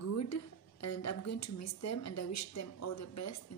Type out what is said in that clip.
Good, and I'm going to miss them, and I wish them all the best in